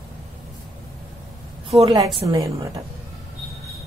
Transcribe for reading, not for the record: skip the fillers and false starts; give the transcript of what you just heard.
4 lakhs ఉన్నాయన్నమాట.